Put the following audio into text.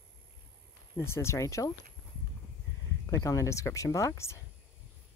This is Rachel. Click on the description box.